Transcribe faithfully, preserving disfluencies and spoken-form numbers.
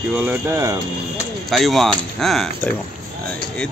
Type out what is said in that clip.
কি বলে এটা, তাইওয়ান। হ্যাঁ, তাইওয়ান। এই।